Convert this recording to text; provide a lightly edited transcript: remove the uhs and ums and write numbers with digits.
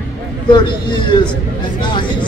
30 years, and now he's